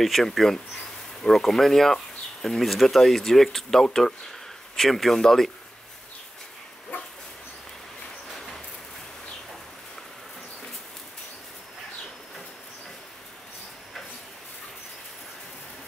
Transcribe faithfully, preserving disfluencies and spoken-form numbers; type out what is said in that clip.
Champion Rockomania, and Miss Veta is direct daughter Champion Dali.